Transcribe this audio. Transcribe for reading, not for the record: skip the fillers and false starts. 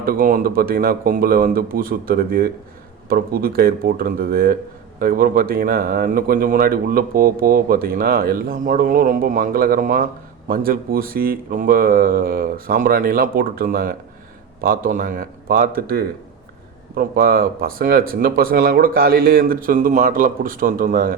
மாட்டுக்கும் வந்து பார்த்திங்கன்னா கொம்பில் வந்து பூ சுற்றுறது, அப்புறம் புது கயிறு போட்டிருந்தது. அதுக்கப்புறம் பார்த்திங்கன்னா இன்னும் கொஞ்சம் முன்னாடி உள்ளே போக போக பார்த்திங்கன்னா எல்லா மாடுங்களும் ரொம்ப மங்களகரமாக மஞ்சள் பூசி ரொம்ப சாம்பிராணிலாம் போட்டுட்டு இருந்தாங்க. பார்த்தோம் நாங்கள். பார்த்துட்டு அப்புறம் பசங்க சின்ன பசங்கள்லாம் கூட காலையிலே எழுந்திரிச்சி வந்து மாட்டெல்லாம் பிடிச்சிட்டு வந்துருந்தாங்க.